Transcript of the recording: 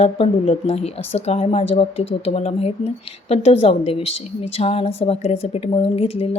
पण डुलत नाही. असं काय माझ्या बाबतीत होतं मला माहीत नाही, पण तो जाऊ दे विषय. मी छान असं भाकरीचं पीठ मळून घेतलेलं.